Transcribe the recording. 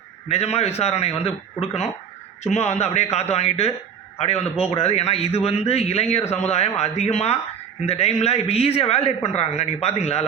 நிஜமாக விசாரணை வந்து கொடுக்கணும். சும்மா வந்து அப்படியே காற்று வாங்கிட்டு அப்படியே வந்து போகக்கூடாது. ஏன்னா இது வந்து இளைஞர் சமுதாயம் அதிகமாக இந்த டைமில் இப்போ ஈஸியாக வேலிடேட் பண்ணுறாங்க. நீங்கள் பார்த்தீங்களா?